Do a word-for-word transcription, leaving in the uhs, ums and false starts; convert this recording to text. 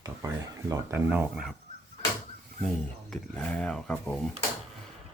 ต่อไปหลอดด้านนอกนะครับ นี่ติดแล้วครับผม